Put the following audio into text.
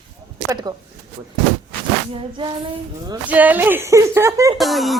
పట్టుకో. జలే జలే.